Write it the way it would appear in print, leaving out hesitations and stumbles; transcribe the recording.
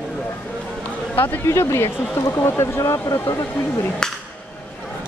A teď už dobrý, jak jsem to oko otevřela proto, tak už dobrý.